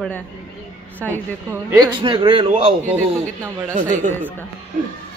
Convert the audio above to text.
बड़ा है साइज देखो। एक snake rail, wow. ये देखो कितना बड़ा साइज है इसका।